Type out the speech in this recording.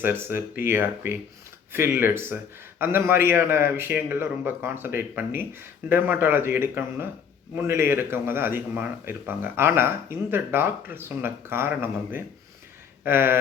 லேசர்ஸு, PRP, ஃபில்லர்ஸு அந்த மாதிரியான விஷயங்களில் ரொம்ப கான்சன்ட்ரேட் பண்ணி டெர்மட்டாலஜி எடுக்கணும்னு முன்னிலை இருக்கவங்க தான் அதிகமாக இருப்பாங்க. ஆனால் இந்த டாக்டர் சொன்ன காரணம் வந்து